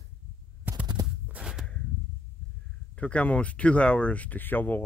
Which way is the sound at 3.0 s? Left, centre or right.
Centre.